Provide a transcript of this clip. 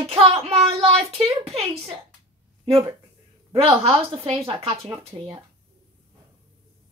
Cut my life to pieces. No, but bro, how's the flames not catching up to me yet?